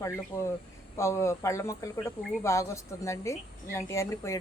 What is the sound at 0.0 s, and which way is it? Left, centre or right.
Speech, centre.